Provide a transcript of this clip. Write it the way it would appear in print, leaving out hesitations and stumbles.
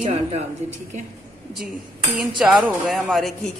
4 डाल दे, ठीक है जी। 3-4 हो गए हमारे घी।